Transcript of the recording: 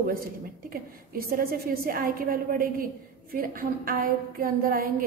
Lowest element, ठीक है। इस तरह से फिर से आई की वैल्यू बढ़ेगी, फिर हम आई के अंदर आएंगे।